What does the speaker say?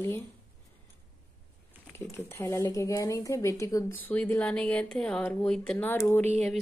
लिए, क्योंकि थैला लेके गए नहीं थे, बेटी को सुई दिलाने गए थे और वो इतना रो रही है अभी।